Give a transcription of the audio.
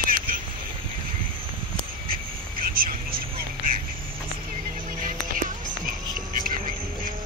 Gunshot must have brought him back. Isn't there another way back to the house?